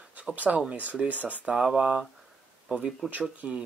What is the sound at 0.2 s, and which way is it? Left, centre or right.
Speech, right.